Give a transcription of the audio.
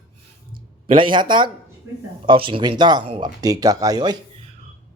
Pila ihatag? 50. Oh, 50. Oh, aptika kayo ay.